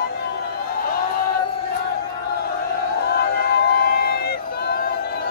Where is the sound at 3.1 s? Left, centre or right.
Left.